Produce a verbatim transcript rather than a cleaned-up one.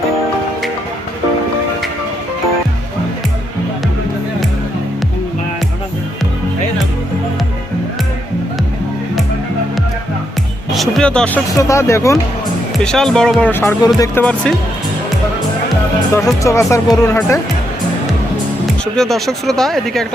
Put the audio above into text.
সুপ্রিয় দর্শক শ্রোতা, দেখুন বিশাল বড় বড় ষাঁড় গরু দেখতে পাচ্ছি যশোর চৌগাছার গরুর হাটে। সুপ্রিয় দর্শক শ্রোতা, এদিকে একটা।